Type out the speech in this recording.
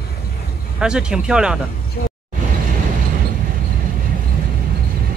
还是挺漂亮的。